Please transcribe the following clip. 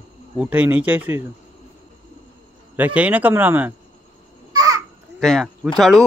उठे ही नहीं चाहिए, रखे ही ना कमरा में। कहीं उछालू।